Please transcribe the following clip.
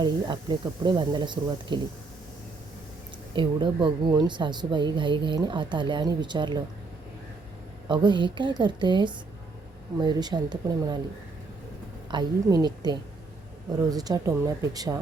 आपले कपडे बांधायला सुरुवात केली. एवढं बघून सासूबाई घाईघाईने आत आल्या आणि विचारलं, "अगं हे काय करतेस?" मयुरी शांतपणे म्हणाली, "आई, मी निघते. रोजच्या टोमण्यापेक्षा.